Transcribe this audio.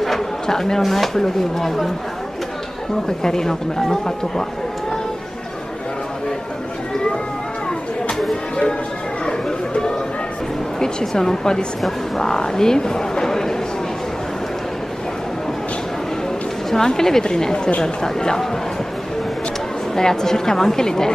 Cioè, almeno non è quello che io voglio. Comunque è carino come l'hanno fatto qua. Qui ci sono un po' di scaffali. Ci sono anche le vetrinette in realtà di là. Ragazzi, cerchiamo anche le tende.